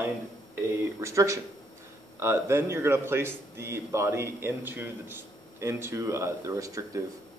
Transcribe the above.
A restriction. Then you're going to place the body into the restrictive